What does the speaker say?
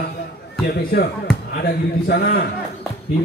Ada Giri di sana.